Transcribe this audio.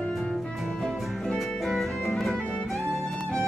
(no speech)